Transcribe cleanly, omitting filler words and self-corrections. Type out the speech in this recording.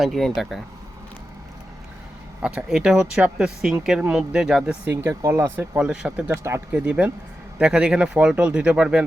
99 টাকায়। আচ্ছা, এটা হচ্ছে আপনার সিঙ্কের মধ্যে, যাদের সিঙ্কের কল আছে, কলের সাথে জাস্ট আটকে দিবেন। দেখা যায় এখানে ফল টল ধুতে পারবেন।